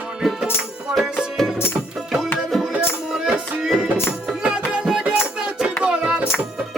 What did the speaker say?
ভুল করেছি, ভুলে ভুলে মরেছি, না জেনে গেছি দয়াল।